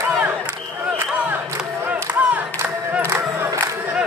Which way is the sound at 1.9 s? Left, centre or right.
Centre.